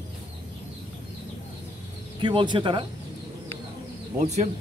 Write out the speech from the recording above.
কি বলছে তারা? বলছে।